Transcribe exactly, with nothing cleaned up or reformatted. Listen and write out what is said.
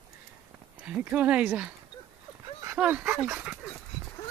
Come on, Asa. Come on, Asa.